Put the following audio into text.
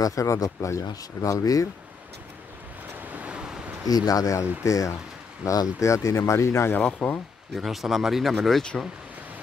Hacer las dos playas, el Albir y la de Altea. La de Altea tiene marina ahí abajo. Llegas hasta la marina, me lo he hecho.